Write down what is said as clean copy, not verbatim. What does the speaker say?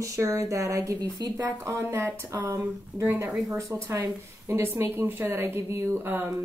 Sure that I give you feedback on that during that rehearsal time, and just making sure that I give you